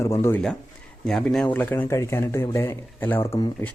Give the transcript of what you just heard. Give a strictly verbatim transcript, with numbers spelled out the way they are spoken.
നിർബന്ധവുമില്ല. ഞാൻ പിന്നെ ഉരുളക്കിഴങ്ങ് കഴിക്കാനായിട്ട് ഇവിടെ എല്ലാവർക്കും.